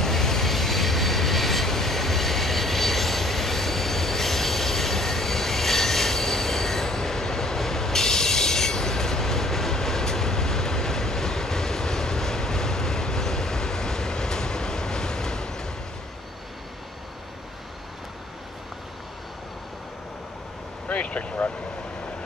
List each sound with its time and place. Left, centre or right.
0.0 s train: centre
20.9 s vehicle: left